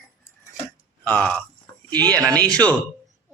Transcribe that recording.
ఇవేనా నీ షూ?